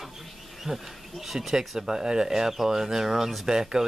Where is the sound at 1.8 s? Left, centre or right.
Centre.